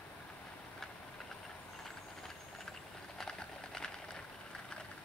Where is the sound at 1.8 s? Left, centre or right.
Centre.